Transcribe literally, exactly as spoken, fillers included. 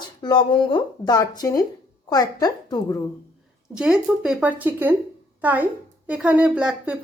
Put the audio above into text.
লবঙ্গ, দারচিনির কয়েকটা টুকরো। যেহেতু পেপার চিকেন, তাই এখানে ব্ল্যাক পেপার।